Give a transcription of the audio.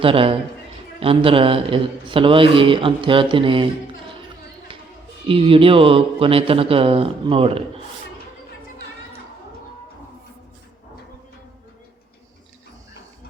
ಅಂದ್ರೆ ಸಲುವಾಗಿ ಅಂತ ಹೇಳ್ತೀನಿ. ಈ ವಿಡಿಯೋ ಕೊನೆ ತನಕ ನೋಡಿರಿ.